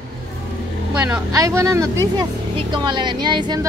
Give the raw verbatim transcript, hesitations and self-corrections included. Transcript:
Bueno, hay buenas noticias y como le venía diciendo